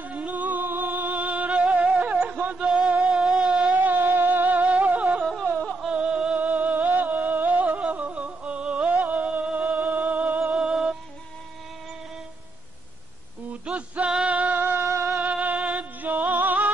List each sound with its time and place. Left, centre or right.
0.0 s music: right
2.5 s music: centre
3.0 s a sound: centre
3.7 s music: right
5.6 s music: centre
5.9 s music: centre
10.4 s music: centre
13.5 s a sound: right
14.3 s music: right
14.8 s music: right
15.1 s music: right